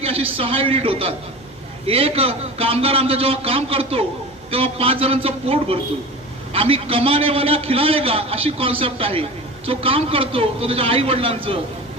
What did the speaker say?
असे 6 युनिट होतात. एक कामगार आमचा जेव्हा काम करतो तेव्हा 5 जणांचं पोट भरतो. आम्ही कमानेवाला खिलाएगा अशी कॉन्सेप्ट आहे. जो काम करतो तो त्याच्या आई वडिलांचं.